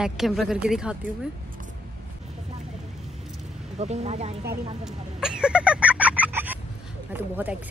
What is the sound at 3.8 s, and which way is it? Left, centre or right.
Speech, right.